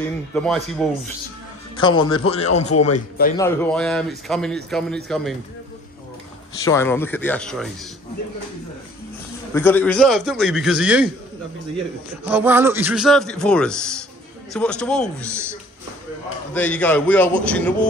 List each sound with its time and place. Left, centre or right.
0.3 s a man's voice: centre
1.8 s a man's voice: centre
2.7 s a man's voice: left
3.3 s a man's voice: centre
6.6 s a man's voice: centre
9.5 s a man's voice: centre
12.3 s a man's voice: centre
16.5 s a man's voice: centre